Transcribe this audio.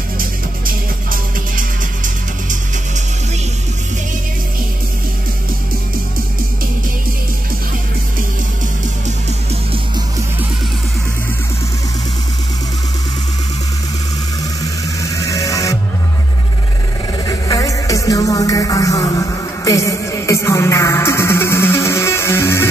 It is all we have. Please stay in your seats. Engaging hyperspeed. Earth is no longer our home. This is home now.